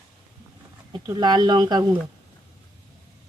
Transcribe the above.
একটু লাল লঙ্কা গুঁড়ো।